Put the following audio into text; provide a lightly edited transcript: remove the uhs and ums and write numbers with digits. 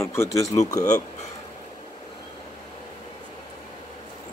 Put this Luka up.